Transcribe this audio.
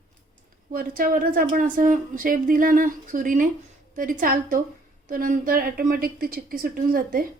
वरच्यावरच आपण असं शेप दिला ना सुरीने तरी चालतो, तो नंतर ॲटोमॅटिक ती चिक्की सुटून जाते.